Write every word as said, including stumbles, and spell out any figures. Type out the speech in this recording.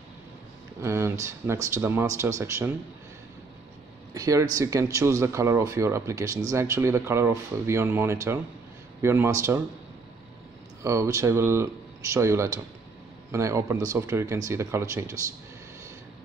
And next to the master section, here it's you can choose the color of your application. This is actually the color of ViON Monitor, ViON Master, uh, which I will show you later. When I open the software, you can see the color changes.